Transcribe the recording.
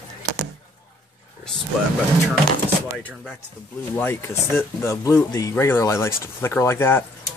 But I'm about to turn off this light, turn back to the blue light, because the regular light likes to flicker like that.